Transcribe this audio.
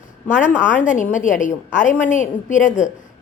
மனம் ஆழ்ந்த நிம்மதி அடையும். அரை மணி பிறகு.